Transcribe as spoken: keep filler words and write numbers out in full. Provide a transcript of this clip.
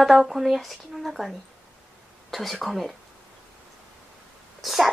なたをこの屋敷の中に閉じ込める。汽車。